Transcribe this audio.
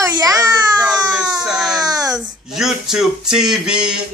Yes. Erica Lisan YouTube TV.